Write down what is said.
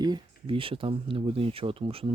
І більше там не буде нічого, тому що.